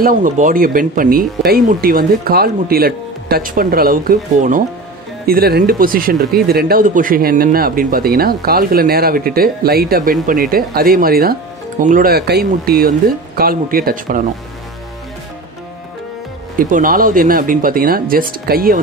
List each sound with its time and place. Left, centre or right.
0.0 s speech: right
16.5 s speech: right